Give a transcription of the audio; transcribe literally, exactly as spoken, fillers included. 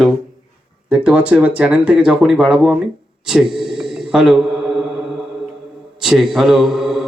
দেখতে পাচ্ছ, এবার চ্যানেল থেকে যখনই বাড়াবো আমি, check hello, check hello.